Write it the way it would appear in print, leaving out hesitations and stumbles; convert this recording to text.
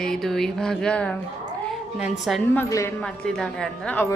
ಇದು ಇವಾಗ ನನ್ನ ಸಣ್ಣ ಮಗಳು ಏನು ಮಾಡ್ತಿದ್ದಾಳೆ ಅಂದರೆ ಅವಳು.